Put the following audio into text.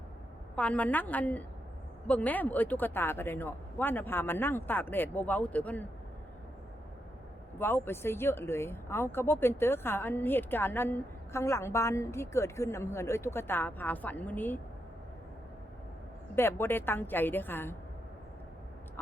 ปานมานั่งอัน เบิ่งแม่เอ้ยตุ๊กตาก็ได้เนาะ วานภามานั่งตากแดดบ่เว้าเตอเพิ่น เว้าไปซะเยอะเลย เอา ก็บ่เป็นเตอค่ะ อันเหตุการณ์อันข้างหลังบ้านที่เกิดขึ้นนำเฮือนเอ้ยตุ๊กตาพาฝันมื้อนี้ แบบบ่ได้ตั้งใจเด้อค่ะ